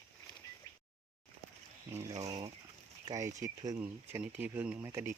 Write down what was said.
นี่เราใกล้ชิดผึ้งชนิดที่ผึ้งยังไม่กระดิก